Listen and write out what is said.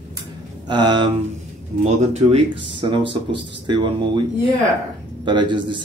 More than 2 weeks, and I was supposed to stay one more week. Yeah. But I just decided.